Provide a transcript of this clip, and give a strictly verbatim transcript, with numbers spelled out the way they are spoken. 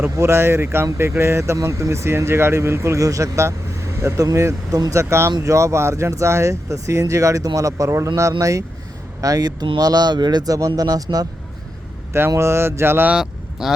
भरपूर आहे, रिकाम टेकडे आहे, तर मग तुम्ही C N G गाडी बिलकुल घेऊ शकता. तर तुम्ही तुमचं काम जॉब अर्जंटचं आहे तर C N G गाडी तुम्हाला परवडणार नाही, कारण की तुम्हाला वेळेचं बंधन असणार. त्यामुळं ज्याला.